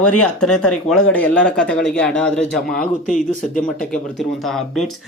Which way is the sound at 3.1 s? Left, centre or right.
Left.